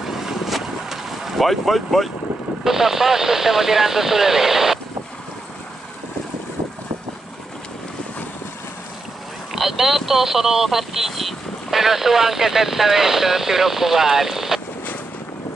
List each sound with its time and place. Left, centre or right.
0.0 s boat: centre
2.6 s speech: centre
9.5 s speech: centre